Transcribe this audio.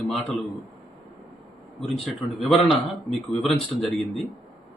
మాటలు గురించినటువంటి వివరణ మీకు వివరించడం జరిగింది.